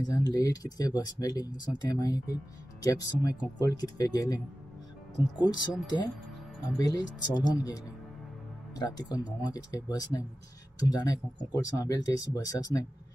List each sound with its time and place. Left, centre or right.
0.0 s speech: centre
8.7 s speech: centre